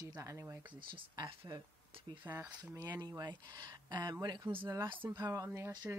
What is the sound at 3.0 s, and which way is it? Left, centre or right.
Speech, right.